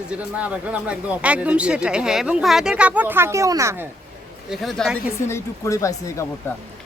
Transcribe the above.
যেটা না রাখলেন আমরা একদম offer রেটে দিয়ে একদম সেটাই, হ্যাঁ, এবং ভাইয়াদের কাপড় থাকেও না। হ্যাঁ, এখানে যা দেখেছেন এইটুক করে পাইছে এই কাপড়টা।